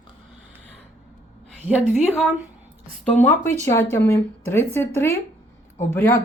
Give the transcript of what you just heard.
Ядвіга з тома печатями, 33 обряди.